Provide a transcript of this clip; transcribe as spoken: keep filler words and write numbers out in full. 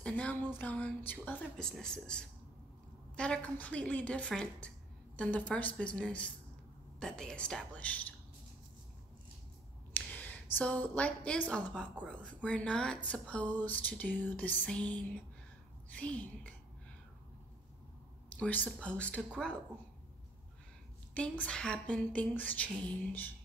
And now moved on to other businesses that are completely different than the first business that they established. So life is all about growth. We're not supposed to do the same thing. We're supposed to grow. Things happen, things change.